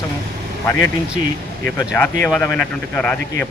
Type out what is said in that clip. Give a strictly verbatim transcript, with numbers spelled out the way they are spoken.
పర్యటించి ఈ యొక్క జాతీయవాదమైనటువంటి రాజకీయ.